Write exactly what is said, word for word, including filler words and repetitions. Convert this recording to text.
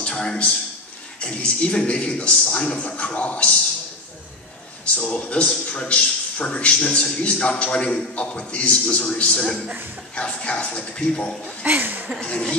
Sometimes, and he's even making the sign of the cross. So this French Frederick Schmidt said he's not joining up with these Missouri Synod half-Catholic people. And he